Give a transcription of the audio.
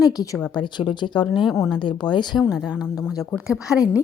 অনেক কিছু ব্যাপারই ছিল, যে কারণে ওনাদের বয়সে ওনারা আনন্দ মজা করতে পারেননি।